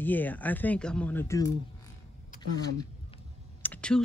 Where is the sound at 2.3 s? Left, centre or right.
Left.